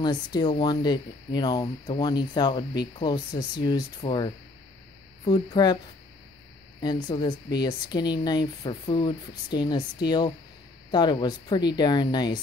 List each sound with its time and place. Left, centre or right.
0.0 s speech: centre
6.8 s speech: centre